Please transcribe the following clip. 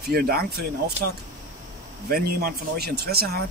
Vielen Dank für den Auftrag. Wenn jemand von euch Interesse hat,